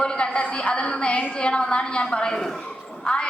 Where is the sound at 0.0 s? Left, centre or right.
Left.